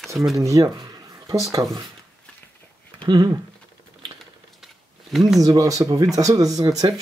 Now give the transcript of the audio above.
Was haben wir denn hier? Postkarten. Linsensuppe aus der Provinz. Achso, das ist ein Rezept.